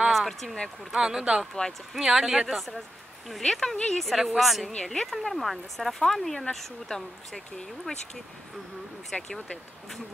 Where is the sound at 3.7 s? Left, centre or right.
Left.